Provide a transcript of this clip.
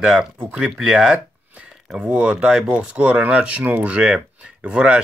укреплять. Вот, дай бог, скоро начну уже выращивать.